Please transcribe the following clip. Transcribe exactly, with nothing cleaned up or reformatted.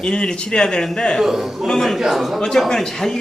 일일이 칠해야 되는데 그러면 어쨌거나 자기.